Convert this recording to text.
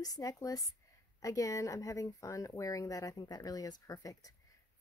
Necklace. Again, I'm having fun wearing that. I think that really is perfect.